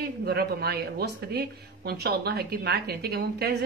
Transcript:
جربوا معايا الوصفة دي وان شاء الله هتجيب معاك نتيجة ممتازة.